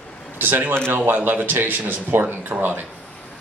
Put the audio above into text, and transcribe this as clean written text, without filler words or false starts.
Does anyone know why levitation is important in karate?